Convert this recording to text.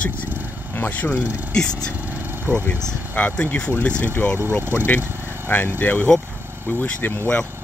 District, Mashonaland East Province. Thank you for listening to our rural content, and we wish them well.